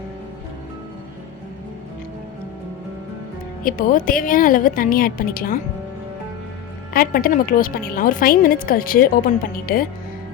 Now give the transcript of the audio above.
இப்போது தேவையான அளவு தண்ணி ஆட் பண்ணிக்கலாம். ஆட் பண்ணிட்டு நம்ம க்ளோஸ் பண்ணிடலாம். ஒரு 5 மினிட்ஸ் கழித்து ஓப்பன் பண்ணிவிட்டு